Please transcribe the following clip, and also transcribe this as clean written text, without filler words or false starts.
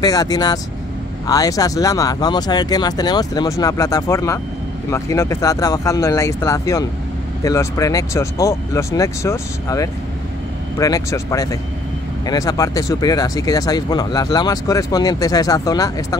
Pegatinas a esas lamas. Vamos a ver qué más tenemos. Tenemos una plataforma. Imagino que estará trabajando en la instalación de los prenexos o los nexos. A ver, prenexos parece, en esa parte superior. Así que ya sabéis, bueno, las lamas correspondientes a esa zona están